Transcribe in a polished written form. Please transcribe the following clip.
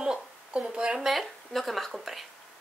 Como podrán ver, lo que más compré.